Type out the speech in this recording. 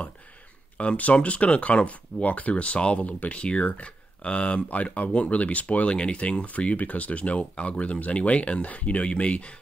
So I'm just going to kind of walk through a solve a little bit here. I won't really be spoiling anything for you because there's no algorithms anyway, and you know, you may